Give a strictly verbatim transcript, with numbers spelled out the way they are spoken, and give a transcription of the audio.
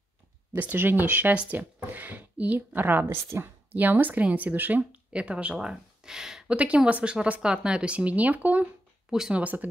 достижения счастья и радости. Я вам искренне от всей души этого желаю. Вот таким у вас вышел расклад на эту семидневку. Пусть он у вас